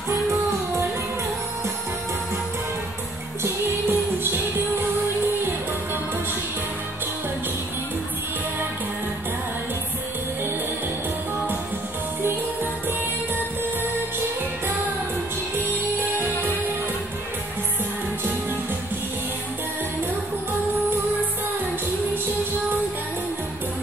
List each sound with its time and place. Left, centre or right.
0.1 s music: right
3.4 s music: right